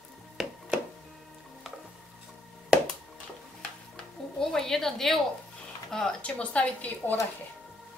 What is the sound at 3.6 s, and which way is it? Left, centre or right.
Music, centre.